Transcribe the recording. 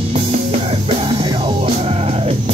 Fade away.